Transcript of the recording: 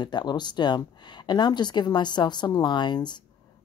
That little stem. And I'm just giving myself some lines.